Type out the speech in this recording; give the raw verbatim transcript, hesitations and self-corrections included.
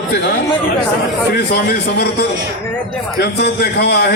हा? श्री स्वामी समर्थ यांचाच देखावा आहे.